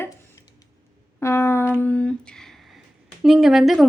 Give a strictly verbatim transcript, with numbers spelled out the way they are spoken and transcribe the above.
நீங்கள் வந்து.